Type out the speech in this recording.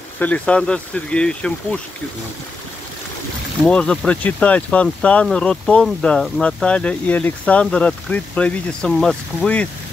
С Александром Сергеевичем Пушкиным. Можно прочитать: фонтан Ротонда Наталья и Александр открыт правительством Москвы.